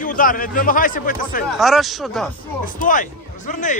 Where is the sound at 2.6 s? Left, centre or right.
Left.